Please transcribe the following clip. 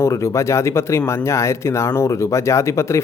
രൂപ, ജാതിപത്രി മഞ്ഞ 1400 രൂപ, ജാതിപത്രി.